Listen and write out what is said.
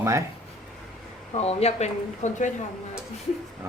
ไหม หอมอยากเป็นคนช่วยทำมาก